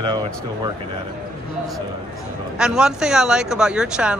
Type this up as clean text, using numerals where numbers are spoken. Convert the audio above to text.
And still working at it. And one thing I like about your channel.